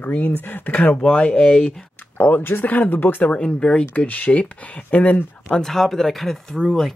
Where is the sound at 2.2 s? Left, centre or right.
Left; by 4.0 s centre.